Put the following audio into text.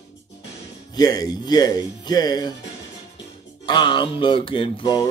Yeah, yeah, yeah. I'm looking for